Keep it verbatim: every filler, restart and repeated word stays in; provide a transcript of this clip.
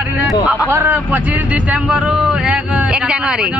Offer ପଚିଶ ଡିସେମ୍ବରରୁ ଏକ ଏକ ଜାନୁଆରୀ।